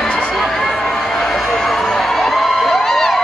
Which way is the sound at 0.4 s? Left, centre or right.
Centre.